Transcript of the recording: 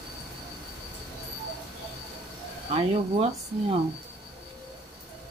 Aí eu vou assim, ó.